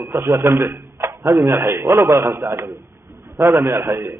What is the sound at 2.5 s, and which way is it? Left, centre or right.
Speech, right.